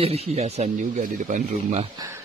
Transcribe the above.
Jadi hiasan juga di depan rumah.